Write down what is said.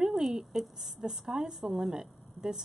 Really, it's the sky's the limit. This